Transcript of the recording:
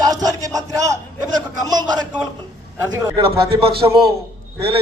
రాష్ట్రానికి మంత్రి, లేకపోతే ఒక ఖమ్మం వరకు. ఇక్కడ ప్రతిపక్షము ఫెయిల్.